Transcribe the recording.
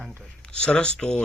સરસ. તો.